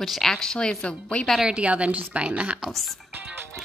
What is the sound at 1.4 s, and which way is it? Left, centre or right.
Speech, centre.